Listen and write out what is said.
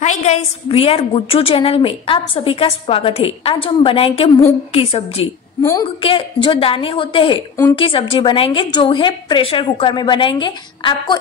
Hi guys, we are Gujju channel में आप सभी का स्वागत है। आज हम बनाएंगे मूंग की सब्जी। मूंग के जो दाने होते हैं उनकी सब्जी बनाएंगे, जो है प्रेशर कुकर में बनाएंगे। आपको